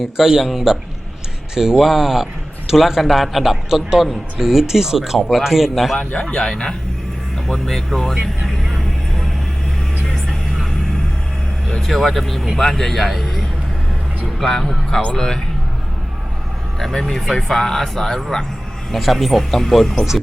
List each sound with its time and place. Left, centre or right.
0.0 s a man's voice: centre
6.0 s a man's voice: left
6.2 s speech: centre
8.4 s vehicle: centre
11.8 s a man's voice: centre
16.8 s a man's voice: centre